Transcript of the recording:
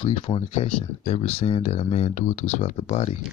Flee fornication. Every sin that a man doeth without the body.